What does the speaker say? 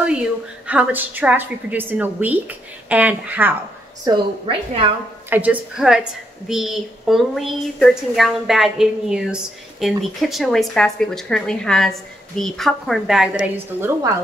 You how much trash we produce in a week and how. So right now, I just put the only 13-gallon bag in use in the kitchen wastebasket, which currently has the popcorn bag that I used a little while